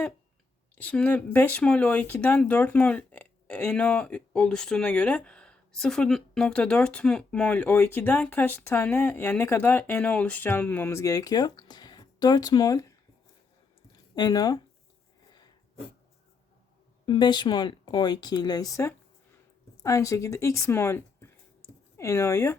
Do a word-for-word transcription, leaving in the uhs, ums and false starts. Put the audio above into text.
Şimdi beş mol O ikiden dört mol N O oluştuğuna göre sıfır nokta dört mol O ikiden kaç tane, yani ne kadar N O oluşacağını bulmamız gerekiyor. dört mol N O beş mol O iki ile ise aynı şekilde X mol N O'yu.